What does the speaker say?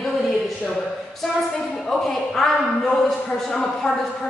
Of the show, but someone's thinking, okay, I know this person, I'm a part of this person.